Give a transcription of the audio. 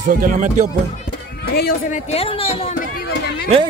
¿Quién lo metió, pues? Ellos se metieron, nadie los ha metido, obviamente.